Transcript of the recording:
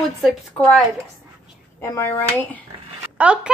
Would subscribe. Am I right? Okay.